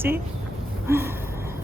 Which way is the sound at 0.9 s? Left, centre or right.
Centre.